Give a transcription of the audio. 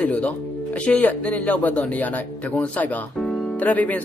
လိုသောအရှိရက်တင်းတင်းလျောက်ပတ်သောနေရာ၌တကွန်စိုက်ပါ။တရပိပင်။